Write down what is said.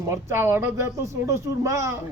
আমার চাওয়াটা যে এত ছোট সুরমা।